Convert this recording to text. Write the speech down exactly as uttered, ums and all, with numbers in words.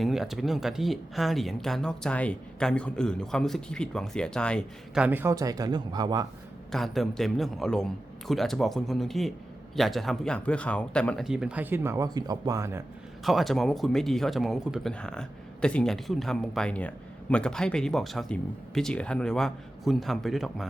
หรืออาจจะเป็นเรื่องการที่ห้าเหรียญการนอกใจ การมีคนอื่นหรือความรู้สึกที่ผิดหวังเสียใจ การไม่เข้าใจการเรื่องของภาวะ การเติมเต็มเรื่องของอารมณ์ คุณอาจจะบอกคนคนหนึ่งที่อยากจะทำทุกอย่างเพื่อเขา แต่มันอาจจะเป็นไพ่ขึ้นมาว่า Queen of Wands เนี่ยเขาอาจจะมองว่าคุณไม่ดีเขาอาจจะมองว่าคุณเป็นปัญหา แต่สิ่งอย่างที่คุณทำลงไปเนี่ยเหมือนกับไพ่ใบที่บอกชาวราศีพิจิกหลายท่านเลยว่าคุณทำไปด้วยดอกไม้